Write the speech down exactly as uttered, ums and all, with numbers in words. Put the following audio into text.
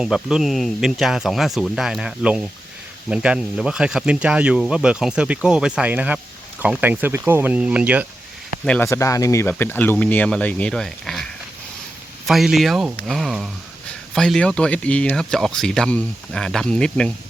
แบบรุ่น Ninja สองร้อยห้าสิบ ได้นะฮะ ลง เหมือนกัน หรือว่าใครขับ Ninja อยู่ว่าเบิกของ Serpico ไปใส่นะครับ ของแต่ง Serpico มันมันเยอะ ใน Lazada นี่มีแบบเป็นอลูมิเนียมอะไรอย่างนี้ด้วยอ่า ไฟเลี้ยวอ๋อ ไฟเลี้ยวตัว SE นะครับ จะออกสีดำอ่าดำนิดนึง